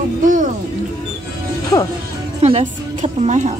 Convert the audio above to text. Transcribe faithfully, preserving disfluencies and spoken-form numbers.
Boom. Huh. Oh, that's top of my house.